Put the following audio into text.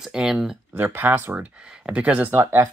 In their password. And because it's not